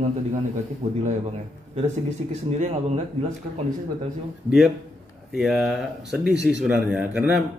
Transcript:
Tudingan negatif buat Dila ya Bang ya. Dari segi psikis sendiri yang Abang lihat Dila sekarang kondisinya seperti apa sih Bang? Dia ya sedih sih sebenarnya, karena